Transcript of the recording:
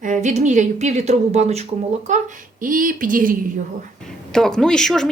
Відміряю півлітрову баночку молока і підігрію його. Так, ну і що ж?